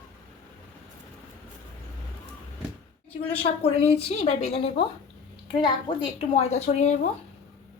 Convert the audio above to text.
লেচিগুলো সব করে নিয়েছি, এবার বেলে নেব। এখানে রাখবো, দিয়ে একটু ময়দা ছড়িয়ে নেব।